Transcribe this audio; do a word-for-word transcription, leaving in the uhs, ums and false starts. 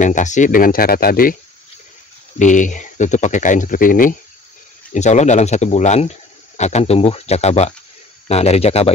Fermentasi dengan cara tadi ditutup pakai kain seperti ini. Insya Allah dalam satu bulan akan tumbuh jakaba. Nah, dari jakaba.